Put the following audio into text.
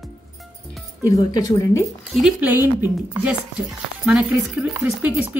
ఇదిగో ఇక్కడ చూడండి, ఇది ప్లెయిన్ పిండి. జస్ట్ మన క్రిస్పీ క్రిస్పీ.